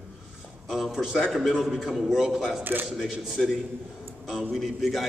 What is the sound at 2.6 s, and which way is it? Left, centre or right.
Speech, right.